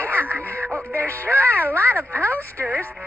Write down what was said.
Well, there sure are a lot of posters.